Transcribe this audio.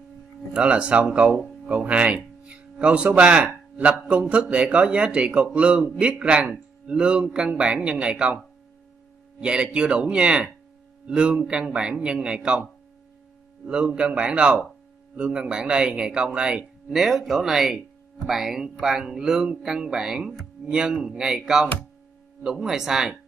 Đó là xong câu 2. Câu số 3, lập công thức để có giá trị cột lương, biết rằng lương căn bản nhân ngày công. Vậy là chưa đủ nha. Lương căn bản nhân ngày công. Lương căn bản đâu? Lương căn bản đây, ngày công đây. Nếu chỗ này bạn bằng lương căn bản nhân ngày công, đúng hay sai?